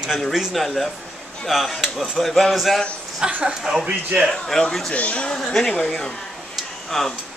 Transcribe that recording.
And the reason I left, what was that? LBJ. LBJ. Anyway,